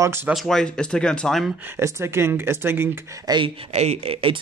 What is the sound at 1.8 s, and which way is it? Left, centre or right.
Speech, right.